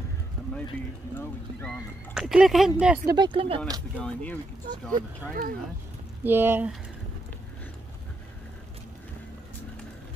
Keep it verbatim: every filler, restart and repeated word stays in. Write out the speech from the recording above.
And maybe, you know, we can go on the... Click in, there's the bike lang. We don't have to go in here, we can just go on the train, you know? Yeah.